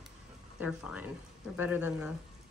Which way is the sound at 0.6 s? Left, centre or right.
Centre.